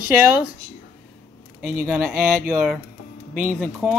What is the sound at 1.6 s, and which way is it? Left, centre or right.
Speech, centre.